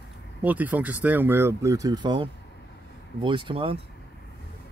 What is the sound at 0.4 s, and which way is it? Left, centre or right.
Speech, centre.